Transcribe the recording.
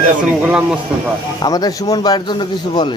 গোলাম মোস্তফা। আমাদের সুমন ভাইয়ের জন্য কিছু বলেন।